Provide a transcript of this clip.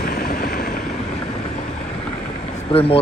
Spre